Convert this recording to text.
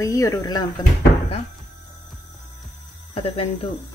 ഈ ഒരു ഉരുള നമുക്കൊന്ന് ഇട്ട് കൊടുക്കാം. അത് വെന്തു.